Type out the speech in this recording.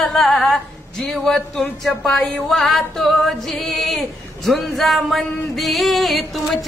जीव तुमच्या पायी वाहतो जी, झुंजा मंदी तुमच्या.